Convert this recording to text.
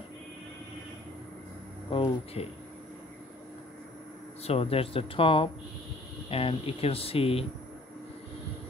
Okay, so that's the top, and you can see.